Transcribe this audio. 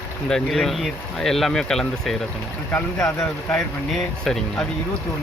இந்த 5 இளநீர் எல்லாமே கலந்து செய்கிறதுங்க. கலந்து அதை தயார் பண்ணி சரிங்க. அது 21.